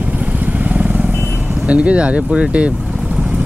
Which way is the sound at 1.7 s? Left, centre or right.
Right.